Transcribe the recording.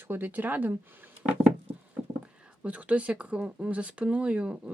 Ходить рядом. От хтось як за спиною.